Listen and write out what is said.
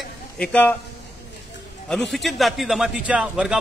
एका अनुसूचित जाती जमातीच्या वर्गा.